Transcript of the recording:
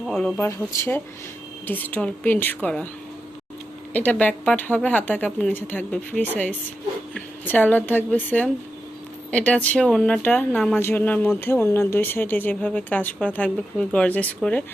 All over হচ্ছে digital print করা। এটা ব্যাক পার্ট হবে, হাতা কাপড় নিচে থাকবে, ফ্রি সাইজ। সালোয়ার থাকবে সেম। এটা আছে ওড়নাটা নামাজি ওড়নার মধ্যে, ওড়নার দুই সাইডে যেভাবে কাজ করা থাকবে খুবই গর্জেস করে।